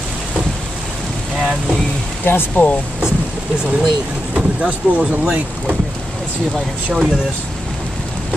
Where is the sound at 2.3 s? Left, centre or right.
Left.